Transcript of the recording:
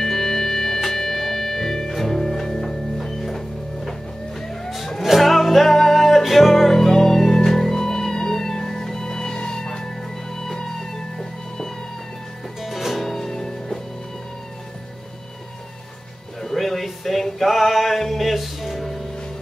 So now that you're gone, I really think I miss you.